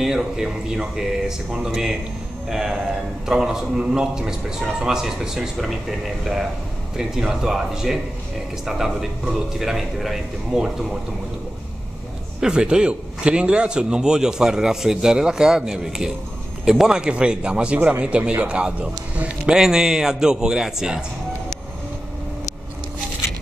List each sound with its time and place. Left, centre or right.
0.0 s a man's voice: centre
12.4 s a man's voice: centre
17.7 s a man's voice: right
19.5 s a man's voice: centre